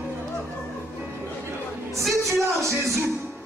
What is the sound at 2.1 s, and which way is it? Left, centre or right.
Speech, right.